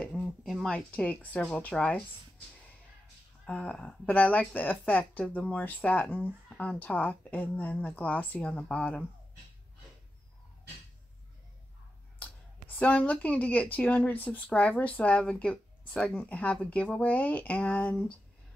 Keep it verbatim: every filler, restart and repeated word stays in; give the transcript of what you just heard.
And it might take several tries. Uh, but I like the effect of the more satin on top and then the glossy on the bottom. So I'm looking to get two hundred subscribers so I have a give, so I can have a giveaway, and